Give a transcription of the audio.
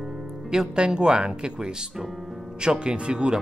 E ottengo anche questo, ciò che in figura.